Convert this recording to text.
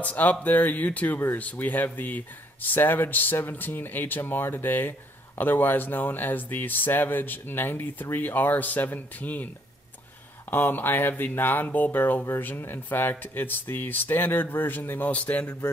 What's up there, YouTubers? We have the Savage 17 HMR today, otherwise known as the Savage 93R17. I have the non-bull barrel version. In fact, it's the standard version, the most standard version.